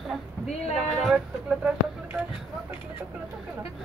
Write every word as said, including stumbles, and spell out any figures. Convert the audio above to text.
Dile. A ver, tócalo otra vez, tócalo otra vez. No, tócalo, tócalo, tócalo.